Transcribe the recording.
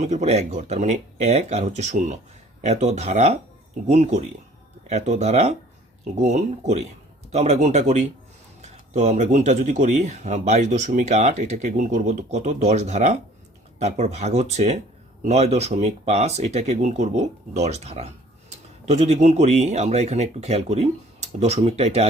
পরে এক ঘর, তার মানে এক আর হচ্ছে শূন্য, এত ধারা গুণ করি, এত ধারা গুণ করি। তো আমরা গুণটা করি। তো আমরা গুণটা যদি করি, 22.8 এটাকে গুণ করব কত? 10 ধারা। তারপর ভাগ হচ্ছে 9.5, এটাকে গুণ করব 10 ধারা। তো যদি গুণ করি, আমরা এখানে একটু খেয়াল করি, দশমিকটা এটা।